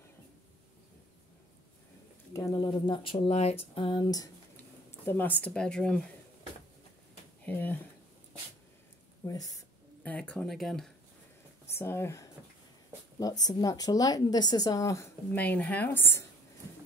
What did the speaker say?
Again, a lot of natural light, and the master bedroom here with aircon again. So lots of natural light, and this is our main house.